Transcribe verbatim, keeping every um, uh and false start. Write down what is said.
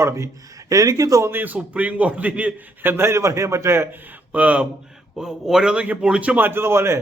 കോടതി. എനിക്ക് തോന്നി സുപ്രീം കോടതി എന്തായാലും പറയാൻ മറ്റേ ഓരോന്നൊക്കെ പൊളിച്ചു മാറ്റുന്ന പോലെ.